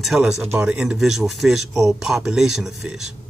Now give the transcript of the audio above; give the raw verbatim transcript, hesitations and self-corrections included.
Tell us about an individual fish or population of fish.